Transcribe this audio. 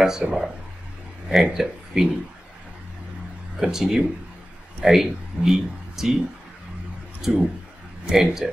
Customer, enter, finish. Continue. A D T 2, enter.